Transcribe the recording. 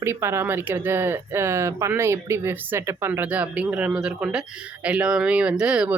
எப்படி பராமரிக்கிறது, பண்ணை எப்படி செட்டப் பண்ணுறது அப்படிங்கிற முதற்கொண்டு எல்லாமே வந்து.